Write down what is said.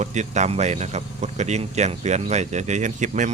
ดติดตามไว้นะครับ กดกระดิ่งแจ้งเตือนไว้จะได้เห็นคลิปใหม่ๆ